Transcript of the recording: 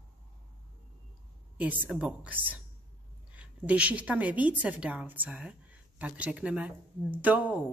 Is a box. Když jich tam je více v dálce, tak řekneme those.